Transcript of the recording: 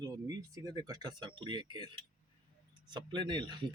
ನೀರು ಸಿಗೋದೇ ಕಷ್ಟ ಸರ್ ಕುಡಿಯೋಕ್ಕೆ, ಸಪ್ಲೈನೇ ಇಲ್ಲ.